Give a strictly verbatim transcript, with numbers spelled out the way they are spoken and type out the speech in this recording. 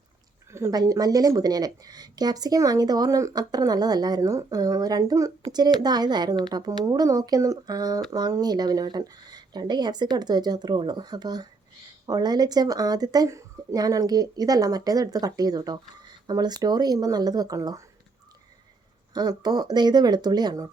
മല്ലിയിലയും പുതിനയിലയും. ക്യാപ്സിക്കം വാങ്ങിയത് ഒരെണ്ണം അത്ര നല്ലതല്ലായിരുന്നു, രണ്ടും ഇച്ചിരി ഇതായതായിരുന്നു കേട്ടോ. അപ്പോൾ മൂട് നോക്കിയൊന്നും വാങ്ങിയില്ല വിനോട്ടൻ. രണ്ട് ക്യാപ്സിക്കം എടുത്ത് വെച്ചു, അത്രേ ഉള്ളൂ. അപ്പോൾ ഉള്ളതിൽ വെച്ച് ആദ്യത്തെ ഞാനാണെങ്കിൽ ഇതല്ല മറ്റേതെടുത്ത് കട്ട് ചെയ്തു കേട്ടോ. നമ്മൾ സ്റ്റോർ ചെയ്യുമ്പോൾ നല്ലത് വെക്കണല്ലോ. അപ്പോൾ ഇത് വെളുത്തുള്ളിയാണ് കേട്ടോ.